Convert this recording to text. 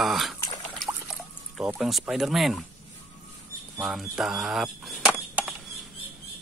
Topeng Spider-Man. Mantap.